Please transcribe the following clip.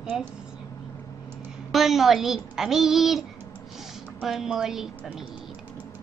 Yes. One more leaf I need. One more leaf I need.